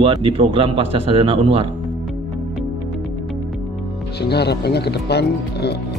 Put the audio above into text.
Di program Pasca Sarjana Unwar. Sehingga harapannya ke depan.